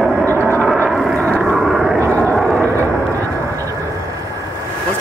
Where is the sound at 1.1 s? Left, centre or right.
Centre.